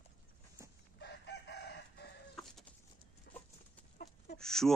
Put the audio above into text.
Şu